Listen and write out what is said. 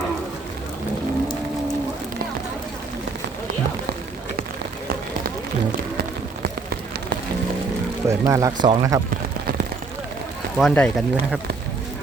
เปิดมาหลักสองนะครับ ว่านได้กันอยู่นะครับ